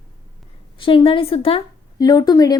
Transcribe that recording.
शेंगदाणेसुद्धा low to medium.